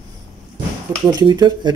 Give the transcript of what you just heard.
Put multimeter at